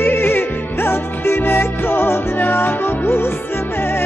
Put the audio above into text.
kad ti neko dragog uzme.